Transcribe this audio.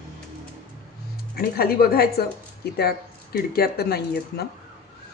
आणि खाली बघायचं की त्या किडक्या तर नाही आहेत ना.